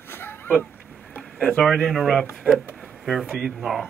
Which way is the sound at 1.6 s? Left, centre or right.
Centre.